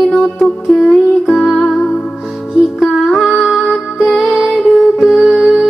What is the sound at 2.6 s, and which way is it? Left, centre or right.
Music, centre.